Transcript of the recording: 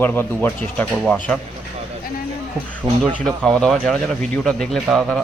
বা দুবার চেষ্টা করব আসার। খুব সুন্দর ছিল খাওয়া দাওয়া। যারা যারা ভিডিওটা দেখলে তারা তারা।